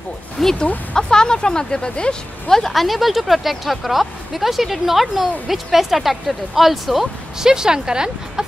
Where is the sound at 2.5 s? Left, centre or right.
Centre.